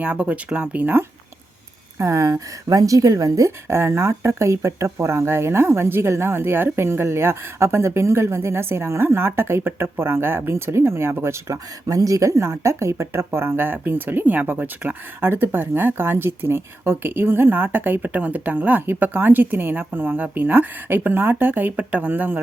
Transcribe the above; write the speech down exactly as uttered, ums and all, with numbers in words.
ஞாபகம் வச்சுக்கலாம் அப்படின்னா, வஞ்சிகள் வந்து நாட்டை கைப்பற்ற போகிறாங்க. ஏன்னா வஞ்சிகள்னால் வந்து யார்? பெண்கள் இல்லையா? அப்போ அந்த பெண்கள் வந்து என்ன செய்கிறாங்கன்னா நாட்டை கைப்பற்ற போகிறாங்க அப்படின்னு சொல்லி நம்ம ஞாபகம் வச்சுக்கலாம். வஞ்சிகள் நாட்டை கைப்பற்ற போகிறாங்க அப்படின்னு சொல்லி ஞாபகம் வச்சுக்கலாம். அடுத்து பாருங்கள், காஞ்சி திணை. ஓகே, இவங்க நாட்டை கைப்பற்ற வந்துட்டாங்களா? இப்போ காஞ்சி திணை என்ன பண்ணுவாங்க அப்படின்னா, இப்போ நாட்டை கைப்பற்ற வந்தவங்க.